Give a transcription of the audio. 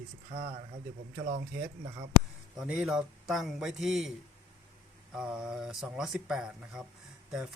45 นะครับ เดี๋ยวผมจะลอง test นะครับ ตอนนี้เราตั้งไว้ที่218 นะครับ แต่